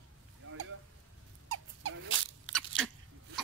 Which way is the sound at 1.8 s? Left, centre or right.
Right.